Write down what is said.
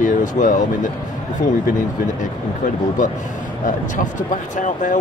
Year as well. I mean, the form you've been in has been incredible, but tough to bat out there.